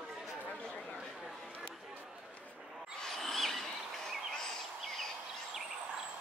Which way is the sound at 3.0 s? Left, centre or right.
Centre.